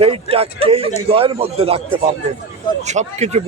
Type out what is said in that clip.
সেইটাকেই হৃদয়ের মধ্যে রাখতে পারবেন। সব কিছু।